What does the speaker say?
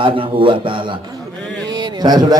Subhanahu wa taala. Saya sudah.